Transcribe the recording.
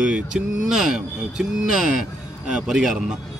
சின்ன சின்ன பரிகாரம் தான்.